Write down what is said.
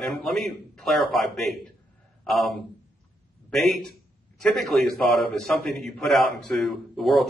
And let me clarify bait. Bait typically is thought of as something that you put out into the world.